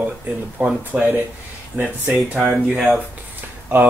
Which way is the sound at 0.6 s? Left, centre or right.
Right.